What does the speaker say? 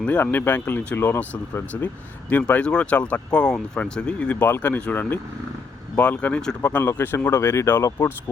అన్ని బ్యాంకుల నుంచి లోన్ వస్తుంది ఫ్రెండ్స్. ఇది దీని ప్రైస్ కూడా చాలా తక్కువగా ఉంది ఫ్రెండ్స్. ఇది బాల్కనీ చూడండి, బాల్కనీ చుట్టుపక్కల లొకేషన్ కూడా వెరీ డెవలప్డ్.